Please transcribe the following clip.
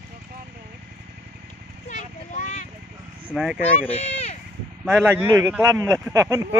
Snei kơ gơ̆ dih. Anei lač mnuih kơ klăm leh.